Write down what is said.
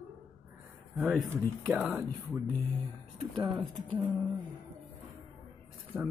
Ah, il faut des cales, il faut des... C'est tout un.